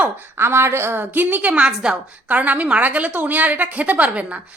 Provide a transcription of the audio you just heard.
আমার গিন্নিকে মাছ দাও, কারণ আমি মারা গেলে তো উনি আর এটা খেতে পারবেন না।